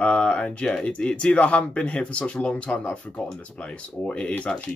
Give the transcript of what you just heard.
And yeah, it's either I haven't been here for such a long time that I've forgotten this place, or it is actually